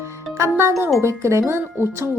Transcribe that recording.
깐마늘 500g은